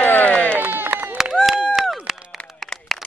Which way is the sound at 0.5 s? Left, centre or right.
Right.